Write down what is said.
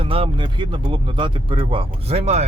Нам необхідно було б надати перевагу. Займає.